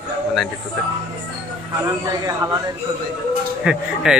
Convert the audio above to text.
92-তে। হারাম জায়গায় হালালের খোঁজে। হ্যাঁ।